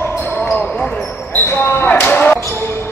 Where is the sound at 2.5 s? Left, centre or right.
Left.